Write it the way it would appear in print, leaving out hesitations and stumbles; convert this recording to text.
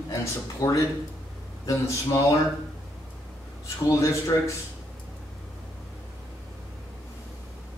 And supported than the smaller school districts.